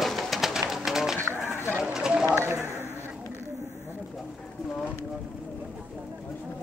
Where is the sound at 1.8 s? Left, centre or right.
Centre.